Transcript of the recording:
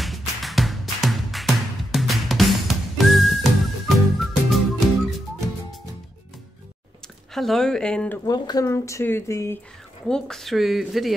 Hello and welcome to the walkthrough video.